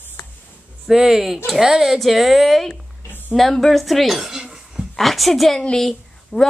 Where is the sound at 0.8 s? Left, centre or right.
Centre.